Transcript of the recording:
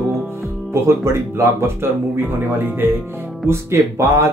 बहुत बड़ी blockbuster movie होने वाली है। उसके बाद।